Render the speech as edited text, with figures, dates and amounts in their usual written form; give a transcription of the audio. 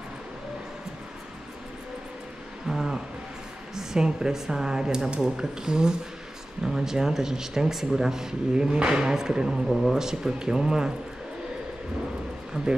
Sempre essa área da boca aqui, não adianta, a gente tem que segurar firme, por mais que ele não goste, porque uma abertura.